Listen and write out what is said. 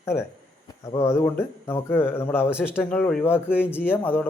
അല്ലേ? അപ്പോൾ അതുകൊണ്ട് നമുക്ക് നമ്മുടെ അവശിഷ്ടങ്ങൾ ഒഴിവാക്കുകയും ചെയ്യാം. അതോടൊപ്പം.